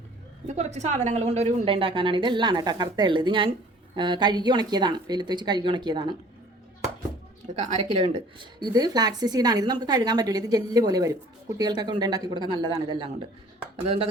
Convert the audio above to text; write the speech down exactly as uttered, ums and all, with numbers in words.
ഇത് കുറച്ച് സാധനങ്ങൾ കൊണ്ടൊരു ഉണ്ട ഉണ്ടാക്കാനാണ്. ഇതെല്ലാം കേട്ടോ, കറുത്ത എള്ള്. ഇത് ഞാൻ ആ, കഴുകി ഉണക്കിയതാണ്, വെയിലത്ത് വെച്ച് കഴുകി ഉണക്കിയതാണ്. ഇത് ക- അര കിലോ ഉണ്ട്. ഇത് ഫ്ലാക്സി സീഡാണ്. ഇത് നമുക്ക് കഴുകാൻ പറ്റില്ല, ഇത് ജെല്ല് പോലെ വരും. കുട്ടികൾക്കൊക്കെ ഉണ്ട ഉണ്ടാക്കി കൊടുക്കാൻ നല്ലതാണ് ഇതെല്ലാം കൊണ്ട്. അതുകൊണ്ട് അത്.